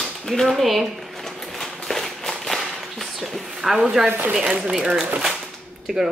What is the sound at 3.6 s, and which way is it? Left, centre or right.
Speech, centre.